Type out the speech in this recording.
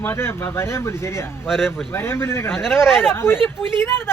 മറ്റേ വരയമ്പുലി ശരിയാ. വരയമ്പുലി. വരയമ്പുലിനെ കണ്ടു. അങ്ങനെ പറയാ. പുലി പുലി.